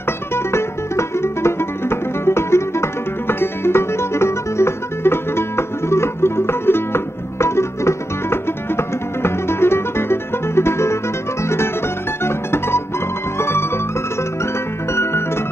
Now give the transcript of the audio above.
(no speech)